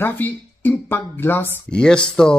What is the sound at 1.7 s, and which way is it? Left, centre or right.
Speech, centre.